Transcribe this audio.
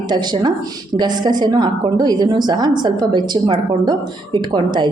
ತಕ್ಷಣ ಗಸಗಸೆನೂ ಹಾಕ್ಕೊಂಡು ಇದನ್ನು ಸಹ ಸ್ವಲ್ಪ ಬೆಚ್ಚಗೆ ಮಾಡಿಕೊಂಡು ಇಟ್ಕೊತಾ.